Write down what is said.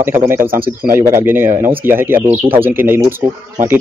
आपने खबरों में कल शाम से सुना होगा, आरबीआई ने अनाउंस किया है कि अब 2000 के नए नोट्स को मार्केट।